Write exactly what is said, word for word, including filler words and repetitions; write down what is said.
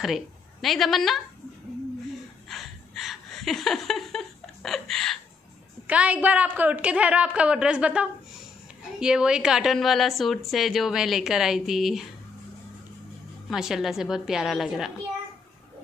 अरे नहीं तमन्ना, कहाँ एक बार आपका उठ के ठहरो, आपका वो ड्रेस बताओ। ये वही कार्टून वाला सूट से जो मैं लेकर आई थी, माशाल्लाह से बहुत प्यारा लग रहा।